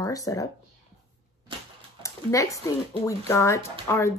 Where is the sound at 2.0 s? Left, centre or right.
Centre.